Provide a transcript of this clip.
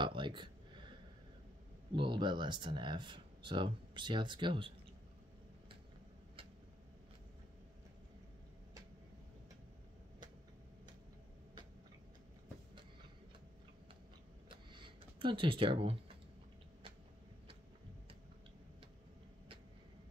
Like a little bit less than F. So see how this goes. Doesn't taste terrible.